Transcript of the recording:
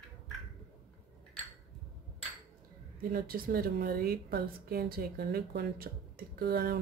దీన్ని వచ్చేసి మీరు మరీ పల్స్కి ఏం చేయకండి, కొంచెం థిక్గానే.